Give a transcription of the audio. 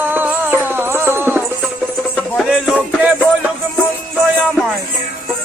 বলে লোকে বলুক মন্দ আমায়।